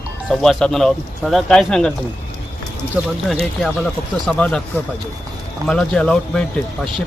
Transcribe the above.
संवाद साधणार आहोत. दादा, काय सांगाल तुम्ही? आमचं म्हणणं हे की आम्हाला फक्त समान हक्क पाहिजे. आम्हाला जे अलॉटमेंट आहे 500.